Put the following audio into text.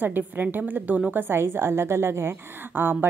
सा डिफरेंट है, मतलब दोनों का साइज़ अलग अलग है। बट।